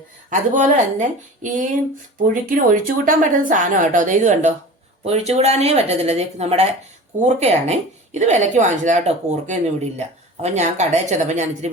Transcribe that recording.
അതുപോലെ തന്നെ ഈ പുഴുക്കിന് ഒഴിച്ചു കൂട്ടാൻ പറ്റുന്ന സാധനം കേട്ടോ. ഇത് കണ്ടോ, ഒഴിച്ചുകൂടാനേ പറ്റത്തില്ല. ഇത് നമ്മുടെ കൂർക്കയാണേ. ഇത് വിലയ്ക്ക് വാങ്ങിച്ചതാ കേട്ടോ, കൂർക്കയൊന്നും ഇവിടെ ഇല്ല. അപ്പം ഞാൻ കടയിൽ ചെന്നപ്പോൾ ഞാൻ ഇച്ചിരി